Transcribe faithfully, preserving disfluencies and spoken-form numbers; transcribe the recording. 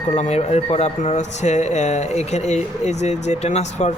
করলাম। এরপর আপনার হচ্ছে এখানে এই যে যে ট্রান্সফার।